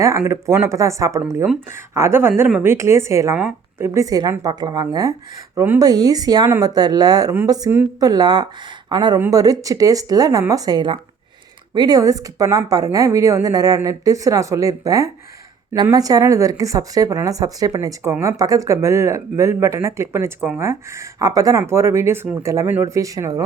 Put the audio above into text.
அங்கிட்டு போனப்போ தான் சாப்பிட முடியும். அதை வந்து நம்ம வீட்டிலையே செய்யலாம். எப்படி செய்யலாம்னு பார்க்கலாம் வாங்க. ரொம்ப ஈஸியான மெத்தடில், ரொம்ப சிம்பிளாக, ஆனால் ரொம்ப ரிச் டேஸ்ட்டில் நம்ம செய்யலாம். வீடியோ வந்து ஸ்கிப் பண்ணாமல் பாருங்கள். வீடியோ வந்து நிறையா டிப்ஸ் நான் சொல்லியிருப்பேன். நம்ம சேனல் இது வரைக்கும் சப்ஸ்கிரைப் பண்ணலன்னா சப்ஸ்கிரைப் பண்ணி வச்சுக்கோங்க. பக்கத்துக்கு பெல் பட்டனை கிளிக் பண்ணி வச்சுக்கோங்க. அப்போ தான் நான் போகிற வீடியோஸ் உங்களுக்கு எல்லாமே நோட்டிஃபிகேஷன் வரும்.